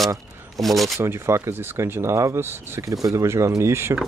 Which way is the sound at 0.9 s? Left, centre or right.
Right.